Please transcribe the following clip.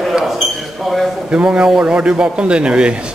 Hur många år har du bakom dig nu i